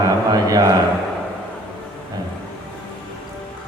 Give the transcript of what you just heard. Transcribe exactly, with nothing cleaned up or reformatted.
มายา